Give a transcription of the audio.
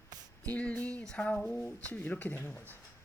1, 2, 4, 5, 7 이렇게 되는 거지.